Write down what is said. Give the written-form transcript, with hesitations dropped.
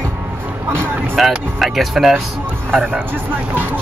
I guess finesse. I don't know.